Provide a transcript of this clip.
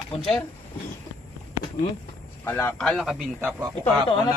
Sir. Hmm? Kalakal, nakabinta po ako Ito, ano?